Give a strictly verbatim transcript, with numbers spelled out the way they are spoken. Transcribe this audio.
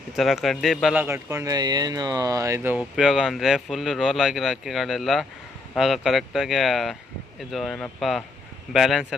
ಈ ಥರ ಕಡ್ಡಿ ಬಲ ಕಟ್ಕೊಂಡ್ರೆ ಏನು ಇದು ಉಪಯೋಗ ಅಂದರೆ, ಫುಲ್ ರೋಲ್ ಆಗಿರೋ ಹಕ್ಕಿಗಳೆಲ್ಲ ಆಗ ಕರೆಕ್ಟಾಗಿ ಇದು ಏನಪ್ಪ ಬ್ಯಾಲೆನ್ಸ್.